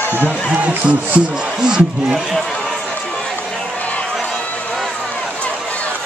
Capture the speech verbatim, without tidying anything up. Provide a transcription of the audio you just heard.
That pass will sit incomplete.